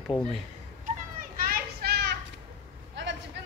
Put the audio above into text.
Полный.